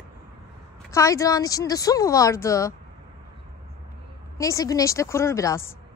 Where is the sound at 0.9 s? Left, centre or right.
Centre.